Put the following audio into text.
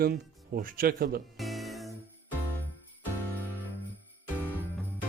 Hoşça kalın.